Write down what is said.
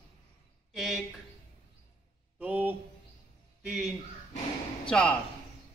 1 2 3 4।